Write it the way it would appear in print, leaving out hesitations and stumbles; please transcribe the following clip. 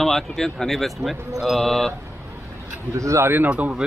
हम आ चुके हैं थाने वेस्ट में। This is Aryan automobile.